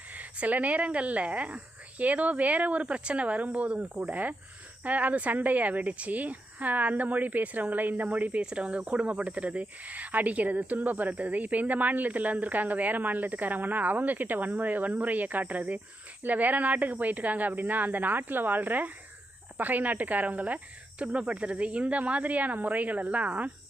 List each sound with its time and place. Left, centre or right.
0.1 s speech: right